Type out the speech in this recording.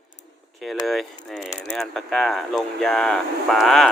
โอเคเลยนี่เนื้ออัลปาก้าลงยาฟ้า